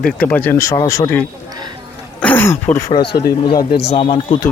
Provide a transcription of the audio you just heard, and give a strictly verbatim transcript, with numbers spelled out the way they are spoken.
দেখতে পাচ্ছেন সরাসরি ফুরফুরা শরীফ মুজাদ্দেদ জামান কুতুব।